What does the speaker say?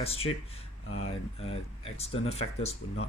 Strip, external factors will not